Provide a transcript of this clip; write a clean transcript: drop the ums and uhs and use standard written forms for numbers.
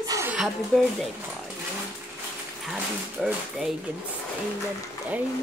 Happy birthday party. Happy birthday, Christina.